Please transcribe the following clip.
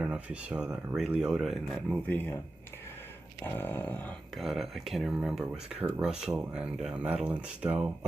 Don't know if you saw that Ray Liotta in that movie. God, I can't even remember, with Kurt Russell and Madeleine Stowe.